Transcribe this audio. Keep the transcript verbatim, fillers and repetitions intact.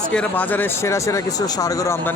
আজকের বাজারে সেরা সেরা কিছু ষাঁড় গরু আমদানি।